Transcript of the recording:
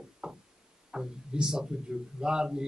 hogy vissza tudjuk várni.